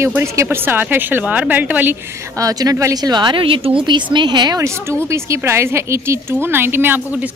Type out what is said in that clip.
ऊपर इसके ऊपर साथ है शलवार, बेल्ट वाली चुनट वाली शलवार है और ये 2 पीस में है और इस 2 पीस की प्राइस है 8290। मैं आपको।